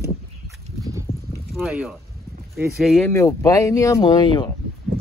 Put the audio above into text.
Aí, ó. Esse aí é meu pai e minha mãe, ó.